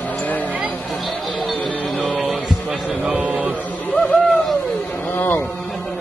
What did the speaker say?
Sinos, Sinos. Wow.